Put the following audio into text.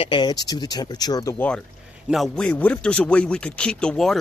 Adds to the temperature of the water. Now wait, what if there's a way we could keep the water